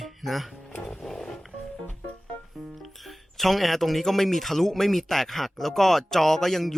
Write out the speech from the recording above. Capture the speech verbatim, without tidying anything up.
นะ ช่องแอร์ตรงนี้ก็ไม่มีทะลุไม่มีแตกหัก แล้วก็จอก็ยัง